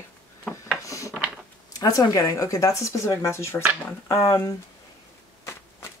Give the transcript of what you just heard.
That's what I'm getting. Okay, that's a specific message for someone.